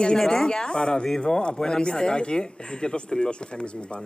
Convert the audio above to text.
Γίνεται; Παραδίδω από ένα πινακάκι, έχει και το στυλό σου, Θέμης μου πάνω.